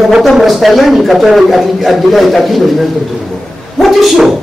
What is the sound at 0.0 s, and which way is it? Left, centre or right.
A man's voice, centre.